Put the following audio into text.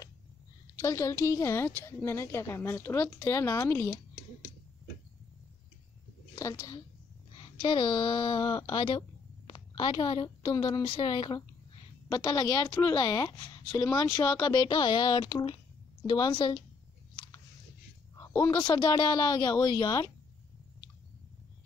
चल चल ठीक है, चल। मैंने क्या कहा, मैंने तुरंत तेरा नाम ही लिया। चल चल चलो, आ जाओ आ जाओ आ जाओ, तुम दोनों मुझसे लड़ाई करो। पता लग गया अर्तुगरुल आया है, सुलेमान शाह का बेटा आया है अर्तुगरुल दुवान। उनका सरदार वाला आ गया। ओ यार।